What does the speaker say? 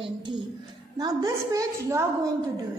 Now this page you are going to do.